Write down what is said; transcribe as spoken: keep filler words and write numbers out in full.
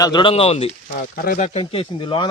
చాలా దృఢంగా ఉంది. ఆ, కర్ర దాకా కంకేసింది లోన.